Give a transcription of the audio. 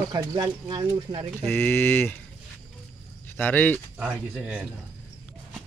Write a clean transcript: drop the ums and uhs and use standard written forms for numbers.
Gandulan nganu senar iki. Ditarik. Ah, iki sik.